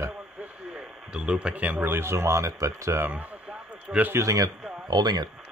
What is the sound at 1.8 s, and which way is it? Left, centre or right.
Speech, right.